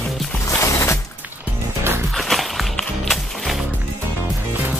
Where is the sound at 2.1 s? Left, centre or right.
Centre.